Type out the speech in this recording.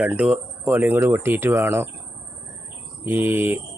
രണ്ട് കൊലയും കൂടി വെട്ടിയിട്ട് വേണം ഈ.